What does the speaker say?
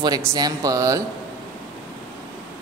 For example,